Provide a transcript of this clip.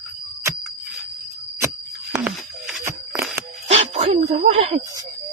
จับขึ้นก็บ่ได้